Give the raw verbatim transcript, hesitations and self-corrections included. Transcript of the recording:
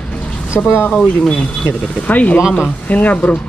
Sa pagkakahuli mo yan. Kita, kita, kita. Hawakan mo. Hi, Hen nga bro.